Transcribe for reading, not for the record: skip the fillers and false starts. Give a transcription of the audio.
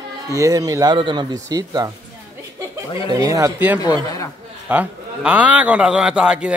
Y es el milagro que nos visita. Tenía tiempo. ¿Ah? Ah, con razón estás aquí de